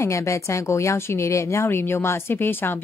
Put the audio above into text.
နိုင်ငံဘက်ခြမ်းကို ရောက်ရှိနေတဲ့ မြဝတီမြို့မှ စစ်ဘေးရှောင်